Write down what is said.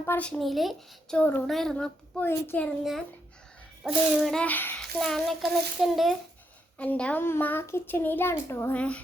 പറശ്ശിനിയിൽ ചോറൂണായിരുന്നു. അപ്പോൾ പോയിരിക്കായിരുന്നു ഞാൻ. അപ്പോൾ ഇവിടെ ഞാനൊക്കെ നിൽക്കുന്നുണ്ട്. എന്റെ അമ്മ കിച്ചണിലാണ് കേട്ടോ.